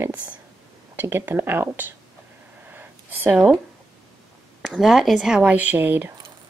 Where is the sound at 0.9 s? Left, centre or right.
Right.